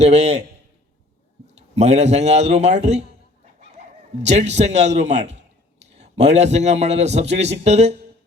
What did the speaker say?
ಮಹಿಳಾ ಸಂಘ ಆದರೂ ಮಾಡ್ರಿ, ಜೆಂಟ್ಸ್ ಸಂಘ ಆದರೂ ಮಾಡ್ರಿ. ಮಹಿಳಾ ಸಂಘ ಮಾಡಿದ್ರೆ ಸಬ್ಸಿಡಿ ಸಿಗ್ತದೆ.